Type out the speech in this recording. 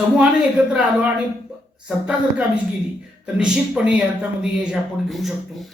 समूहाने एकत्र आलो आणि सत्ता जर काबीज केली तर निश्चितपणे याच्यामध्ये यश आपण घेऊ शकतो.